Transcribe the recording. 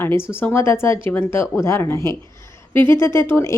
आणि सुसंवादाचा जिवंत उदाहरण आहे. विविधतेतून.